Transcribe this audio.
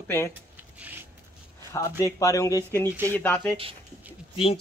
होते हैं। आप देख पा रहे होंगे इसके नीचे ये दांते 3।